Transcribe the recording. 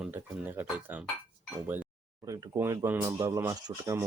ঘন্টা কেমনে কাটাইতাম মোবাইল। পরে একটা কমেন্ট বাংলাম, ভাবলাম 800 টাকা।